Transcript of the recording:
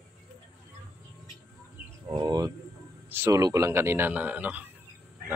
O, sulo ko lang kanina na ano.